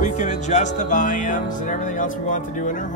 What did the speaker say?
We can adjust the volumes and everything else we want to do in our